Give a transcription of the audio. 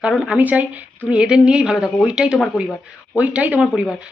কারণ আমি চাই তুমি এদের নিয়েই ভালো থাকো, ওইটাই তোমার পরিবার, ওইটাই তোমার পরিবার।